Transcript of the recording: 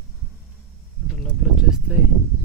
అంటే లోపల వచ్చేస్తే.